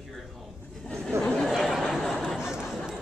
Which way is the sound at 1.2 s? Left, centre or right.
Centre.